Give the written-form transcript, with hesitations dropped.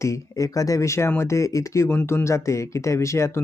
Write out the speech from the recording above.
ती एखाद्या विषयामध्ये इतकी गुंतून जाते की त्या विषयातून.